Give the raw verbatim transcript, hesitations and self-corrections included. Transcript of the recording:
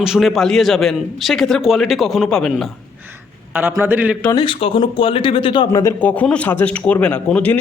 শুনে পালিয়ে যাবেন, সেক্ষেত্রে কোয়ালিটি কখনো পাবেন না। আর আপনাদের ইলেকট্রনিক্স কখনো কোয়ালিটি ব্যতীত আপনাদের কখনো সাজেস্ট করবে না কোনো জিনিস।